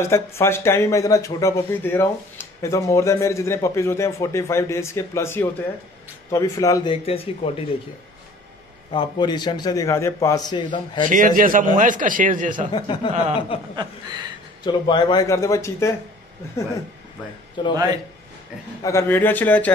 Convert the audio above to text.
आज तक first time ही मैं इतना छोटा पपी दे रहा हूँ, नहीं तो मोर देन मेरे जितने पपीज होते हैं 45 डेज के प्लस ही होते हैं। तो अभी फ़िलहाल देखते हैं इसकी क्वालिटी। देखिए आपको रिसेंट से दिखा दिया पास से, एकदम हेड साइज शेर जैसा मुंह है इसका, शेर जैसा। हाँ। चलो बाय बाय कर दे भाई चीते। Bye bye. चलो बाय। अगर वीडियो अच्छी लगे।